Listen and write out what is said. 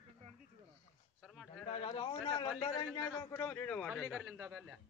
शर्मा ठहर। डंडा ज्यादा होना लंदा नहीं, तो कटोरी ना खाली कर लेंदा पहले।